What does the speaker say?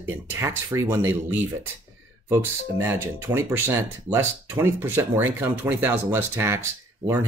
In tax-free when they leave it. Folks, imagine 20% less, 20% more income, 20,000 less tax. Learn.